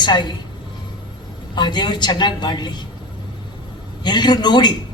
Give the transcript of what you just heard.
ಆಗಿ ಆ ದೇವರು ಚೆನ್ನಾಗಿ ಮಾಡಲಿ. ಎಲ್ಲರೂ ನೋಡಿ.